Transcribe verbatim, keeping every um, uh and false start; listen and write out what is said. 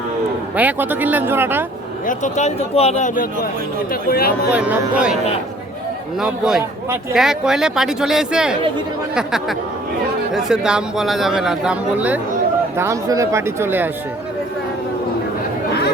ভাইয়া, কত কিনলেন জোড়াটা? এত তাই তো কোয়া না, এটা কই? নব্বই, নব্বই, নব্বই। কে কইলে পার্টি চলে এসে এসে দাম বলা যাবে না, দাম বললে দাম শুনে পার্টি চলে আসে।